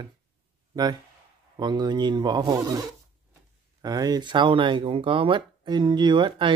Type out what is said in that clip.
Đây, mọi người nhìn vỏ hộp này. Đấy, sau này cũng có Made in USA.